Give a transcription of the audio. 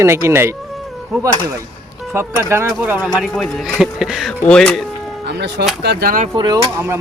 নাকি নাই? খুব আছে ভাই, সব কাজ জানার পর আমরা মাটি কই দিই। ওই আমরা সব কাজ জানার পরেও আমরা।